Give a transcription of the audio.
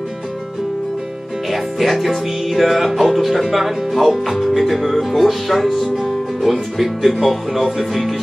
Er fährt jetzt wieder Auto statt Bahn, hau ab mit dem Öko-Scheiß und mit dem Pochen auf ne friedliche.